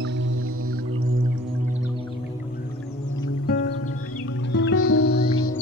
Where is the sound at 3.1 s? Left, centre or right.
Left.